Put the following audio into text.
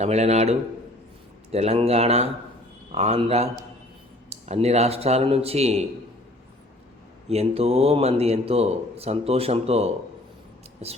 తమిళనాడు, తెలంగాణ, ఆంధ్ర అన్ని రాష్ట్రాల నుంచి ఎంతోమంది ఎంతో సంతోషంతో.